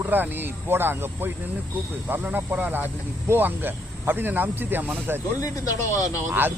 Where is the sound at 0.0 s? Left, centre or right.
Right.